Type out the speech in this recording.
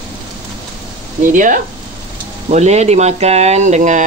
Ni dia. Boleh dimakan dengan